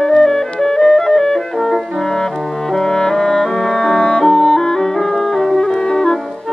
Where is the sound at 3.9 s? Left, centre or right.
Left.